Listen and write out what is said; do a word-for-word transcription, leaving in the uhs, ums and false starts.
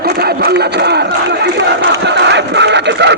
কোথায় বাংলা ছাড়? বাংলা কি তোর?